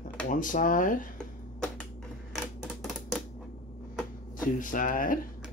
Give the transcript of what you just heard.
One side, two side.